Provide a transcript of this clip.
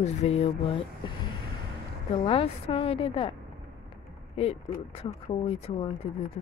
Video, but the last time I did that, it took way too long to do the